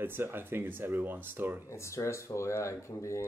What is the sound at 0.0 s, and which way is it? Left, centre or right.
Speech, right.